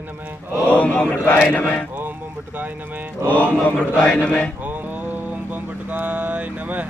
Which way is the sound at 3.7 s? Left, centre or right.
Centre.